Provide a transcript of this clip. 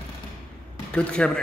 Good cabinet.